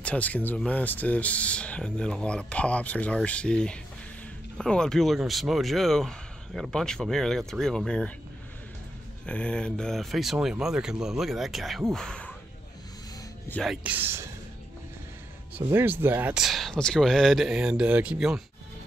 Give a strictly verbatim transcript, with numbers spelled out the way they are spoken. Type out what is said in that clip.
Tuskens of Mastiffs, and then a lot of pops. There's R C. I know a lot of people looking for Samoa Joe. I got a bunch of them here. They got three of them here. And uh, Face Only a Mother Could Love. Look at that guy. Ooh. Yikes. So there's that. Let's go ahead and uh, keep going.